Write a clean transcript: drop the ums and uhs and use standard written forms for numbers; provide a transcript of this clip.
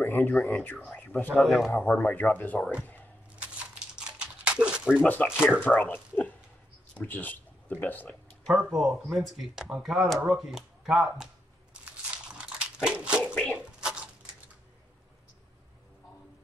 Andrew, Andrew, you must not know how hard my job is already. Or you must not care, probably. Which is the best thing. Purple, Kaminsky, Moncada, rookie, Cotton. Bam, bam, bam.